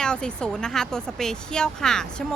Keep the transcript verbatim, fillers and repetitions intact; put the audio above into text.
แอล สี่สิบ นะคะ ตัว Special ค่ะชั่วโมง